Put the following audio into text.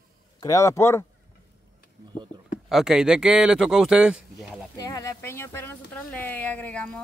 ¿Creadas por? Nosotros. Ok, ¿de qué les tocó a ustedes? De jalapeño. De jalapeño, pero nosotros le agregamos.